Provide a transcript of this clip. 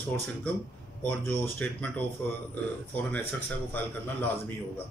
Source income और जो statement of foreign assets है वो फाइल करना लाजमी होगा।